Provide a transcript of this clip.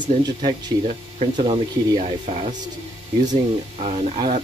NinjaTek Cheetah printed on the Qidi iFast using an